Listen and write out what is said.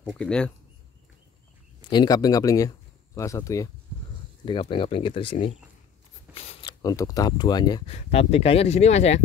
Bukitnya. Ini kapling-kaplingnya salah satunya. Di kapling-kapling kita di sini. Untuk tahap 2-nya. Tahap 3-nya di sini Mas ya.